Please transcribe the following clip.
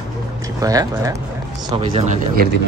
कृपया सबैजनाले हेरिदिनु।